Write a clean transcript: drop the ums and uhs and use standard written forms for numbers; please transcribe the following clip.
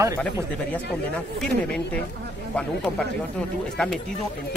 ¿Vale? Pues deberías condenar firmemente cuando un compatriota tú está metido en